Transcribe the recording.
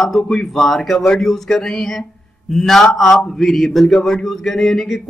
तो कोई वार का वर्ड यूज कर रहे हैं, ना आप वेरिएबल का वर्ड यूज कर रहे हैं, यानी कि।